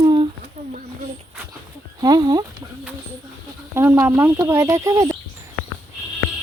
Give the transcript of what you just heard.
হ্যাঁ হ্যাঁ, এখন মাম্মামকে ভয় দেখাবে।